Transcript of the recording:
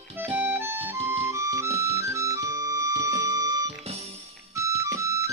(no speech)